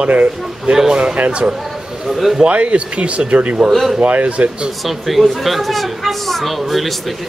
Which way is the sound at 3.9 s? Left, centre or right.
Right.